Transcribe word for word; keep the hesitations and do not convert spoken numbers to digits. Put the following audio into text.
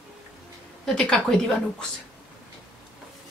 Znate kako je divan ukus.